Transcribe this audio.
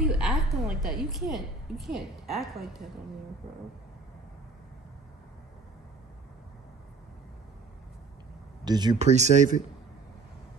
You acting like that? You can't act like that no more, bro. Did you pre-save it?